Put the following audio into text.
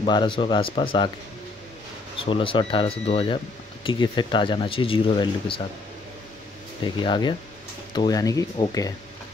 1200 के आसपास आके 1600, 1800, 2000 किक इफेक्ट आ जाना चाहिए जीरो वैल्यू के साथ। देखिए आ गया, तो यानी कि ओके है।